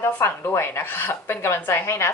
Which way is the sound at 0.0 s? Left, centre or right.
Left.